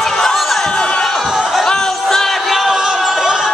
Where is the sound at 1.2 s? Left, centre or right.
Centre.